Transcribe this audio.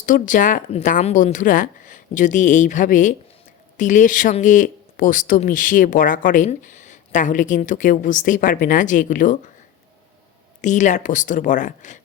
পোস্তর যা দাম বন্ধুরা, যদি এইভাবে তিলের সঙ্গে পোস্ত মিশিয়ে বড়া করেন তাহলে কিন্তু কেউ বুঝতেই পারবে না যে এগুলো তিল আর পোস্তর বড়া।